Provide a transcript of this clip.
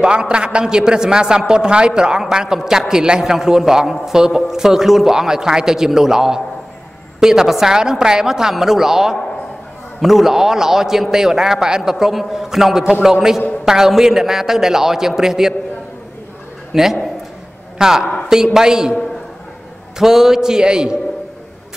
ព្រះអង្គត្រាស់ដឹងជាព្រះសម្មាសម្ពុទ្ធហើយ ព្រះអង្គបានកម្ចាត់កិលេសក្នុងខ្លួនព្រះអង្គ ធ្វើខ្លួនព្រះអង្គឲ្យក្លាយទៅជាមនុស្សល្អ។ ពាក្យថាប្រសើរហ្នឹងប្រែមកថាមនុស្សល្អ មនុស្សល្អល្អជាងទេវតា ប្រអិនប្រព្រំក្នុងពិភពលោកនេះ តើមានអ្នកណាទៅដែលល្អជាងព្រះទៀតណា? ហា ទី3 ធ្វើជាអី?